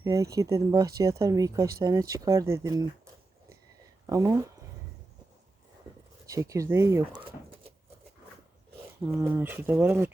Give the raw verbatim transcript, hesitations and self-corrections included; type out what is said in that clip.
Belki dedim bahçeye atarım, birkaç tane çıkar dedim. Ama çekirdeği yok. Ha, şurada var ama.